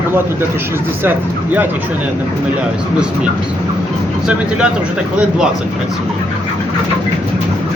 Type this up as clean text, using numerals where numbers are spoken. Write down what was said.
Була тут десь 65, якщо я не помиляюсь, плюс-мінус. Цей вентилятор вже так хвилин 20 працює.